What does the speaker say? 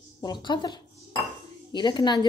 والقدر. الا كنا.